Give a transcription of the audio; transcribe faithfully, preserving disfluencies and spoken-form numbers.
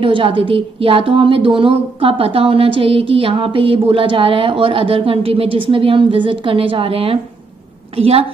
हो जाती थी। या तो हमें दोनों का पता होना चाहिए कि यहाँ पे ये बोला जा रहा है और अदर कंट्री में जिसमें भी हम विजिट करने जा रहे हैं, या।